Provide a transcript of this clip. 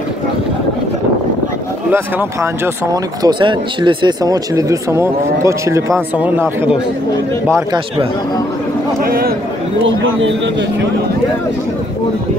Xullas kalom 50 somoni kutolsa, 43 somon, 42 somon to 45 somon narxi do'st. Barkash ba.